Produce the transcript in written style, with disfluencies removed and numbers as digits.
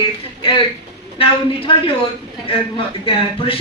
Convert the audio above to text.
ನಾವು ನಿಜವಾಗ್ಲೂ ಪುರುಷ.